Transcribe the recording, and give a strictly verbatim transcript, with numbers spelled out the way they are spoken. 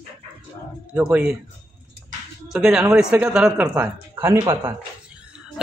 देखो ये तो क्या जानवर इससे क्या दर्द करता है, खा नहीं पाता है।